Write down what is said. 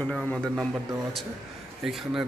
আমাদের নাম্বার দেওয়া আছে এখানে।